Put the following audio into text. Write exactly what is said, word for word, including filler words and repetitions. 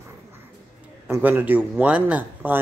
I'm gonna do one final.